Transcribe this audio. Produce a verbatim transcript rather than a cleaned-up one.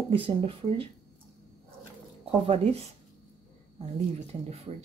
Put this in the fridge, cover this and leave it in the fridge.